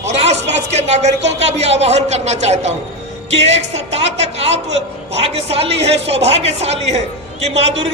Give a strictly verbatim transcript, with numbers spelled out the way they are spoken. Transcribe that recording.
और आसपास के नागरिकों का भी आह्वान करना चाहता हूं कि एक सप्ताह तक आप भाग्यशाली हैं, सौभाग्यशाली हैं कि मां दुर्गा।